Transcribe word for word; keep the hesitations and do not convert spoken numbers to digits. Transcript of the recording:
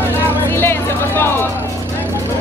Silencio, por favor.